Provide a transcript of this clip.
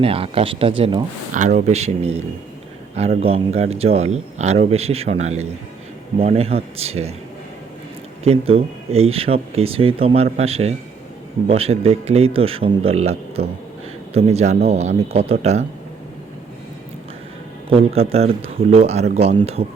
আকাশটা যেন আরও বেশি নীল আর গঙ্গার জল আরও বেশি সোনালি মনে হচ্ছে। কিন্তু এই সব কিছুই তোমার পাশে বসে দেখলেই তো সুন্দর লাগতো। তুমি জানো আমি কতটা কলকাতার ধুলো আর গন্ধ।